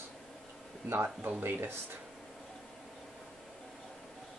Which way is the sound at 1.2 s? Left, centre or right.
Right.